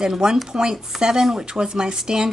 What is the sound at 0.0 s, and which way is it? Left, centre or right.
A woman's voice, right.